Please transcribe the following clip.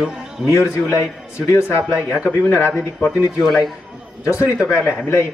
मेयरज्यूलाई, सिडिओ साहबलाई, यहाँका विभिन्न राजनीतिक प्रतिनिधिहरूलाई जसरी तपाईँहरूले हामीलाई।